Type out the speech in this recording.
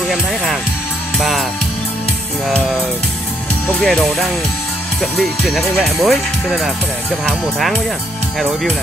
Em đã hết hàng và công ty Đồ đang chuẩn bị chuyển sang công nghệ mới, cho nên là có thể chậm hàng một tháng thôi nhá. Hai đồ view này.